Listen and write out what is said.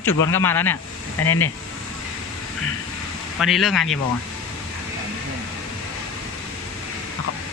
จุดวนก็มาแล้วเนี่ยแต่เน้นดิ วันนี้เลิกงานกี่โมงอะ